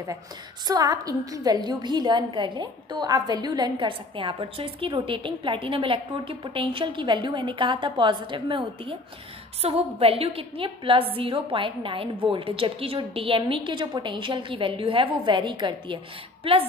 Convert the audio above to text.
है। सो आप इनकी वैल्यू भी लर्न कर लें, तो आप वैल्यू लर्न कर सकते हैं यहाँ पर। सो इसकी rotating platinum electrode की पोटेंशियल की वैल्यू मैंने कहा था पॉजिटिव में होती है। सो वो वैल्यू कितनी है, +0.9 वोल्ट, जबकि जो DME के जो पोटेंशियल की वैल्यू है वो वेरी करती है। प्लस।